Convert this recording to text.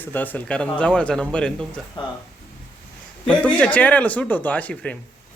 दिसत असेल, कारण जवळचा नंबर आहे ना तुमचा. हा. पण तुमच्या चेहऱ्याला सूट होतो अशी फ्रेम.